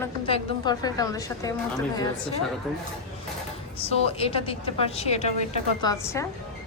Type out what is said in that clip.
কিন্তু একদম পারফেক্ট। আমাদের সাথে এই মুহূর্তে ভাই আমি আছে। স্বাগতম। সো এটা দেখতে পাচ্ছি, এটা ওয়েটটা কত আছে?